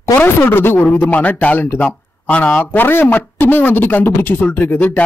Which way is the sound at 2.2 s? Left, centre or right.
Left.